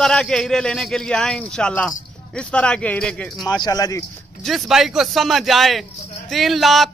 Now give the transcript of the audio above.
तरह के हीरे लेने के लिए आए इंशाल्लाह, इस तरह के हीरे के माशाल्लाह जी। जिस भाई को समझ आए 3 लाख।